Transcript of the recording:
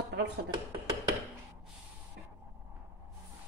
نقطعوا الخضرة.